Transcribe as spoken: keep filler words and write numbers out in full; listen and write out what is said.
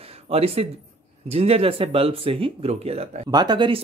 और इसे जिंजर जैसे बल्ब से ही ग्रो किया जाता है। बात अगर इस